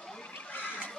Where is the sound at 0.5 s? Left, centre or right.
Left.